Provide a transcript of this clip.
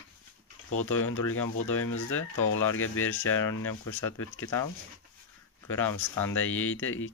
Bug'doy undirilgan bug'doyimizni tovuqlarga berish jarayonini ham ko'rsatib o'tib ketamiz. Ko'ramiz qanday yeydi.